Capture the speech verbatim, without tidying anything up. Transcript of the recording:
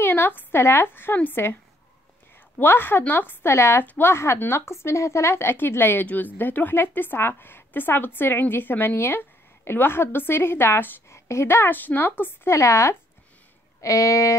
ناقص ثلاث خمسة. واحد ناقص ثلاث، واحد ناقص منها ثلاث أكيد لا يجوز، بدها تروح للتسعة، تسعة بتصير عندي ثمانية، الواحد بصير إحداعش، إحداعش ناقص ثلاث. آه.